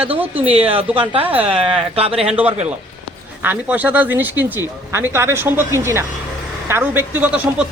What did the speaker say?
দেবো, তুমি দোকানটা ক্লাবের হ্যান্ড ওভার করলাম। আমি পয়সা দেওয়া জিনিস কিনছি, আমি ক্লাবের সম্পদ কিনছি না, কারোর ব্যক্তিগত সম্পদ।